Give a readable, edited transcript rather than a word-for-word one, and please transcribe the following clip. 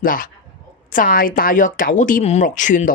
嗱，就係大約9.56寸度。